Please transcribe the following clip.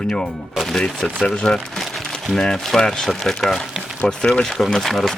В ньому. Дивіться, це вже не перша така посилочка в нас на.